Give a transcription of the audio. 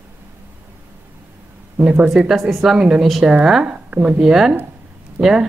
Universitas Islam Indonesia. Kemudian ya,